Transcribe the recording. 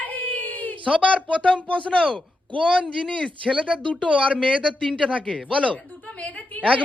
সবার প্রথম প্রশ্ন, কোন জিনিস ছেলেদের দুটো আর মেয়েদের তিনটে থাকে বলো? দুটো, মেয়েদের তিনটে।